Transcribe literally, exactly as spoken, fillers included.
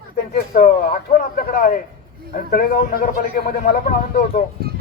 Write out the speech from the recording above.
त्यांची स- आठवण आपल्याकडे आहे आणि तळेगाव नगरपालिकेमध्ये मला पण आनंद होतो.